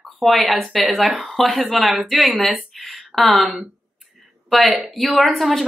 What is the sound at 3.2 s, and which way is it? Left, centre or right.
A woman's voice, centre.